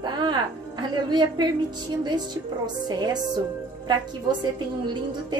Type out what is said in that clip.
Está, aleluia, permitindo este processo para que você tenha um lindo